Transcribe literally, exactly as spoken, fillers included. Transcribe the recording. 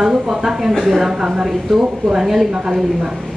Lalu kotak yang di dalam kamar itu ukurannya lima kali lima.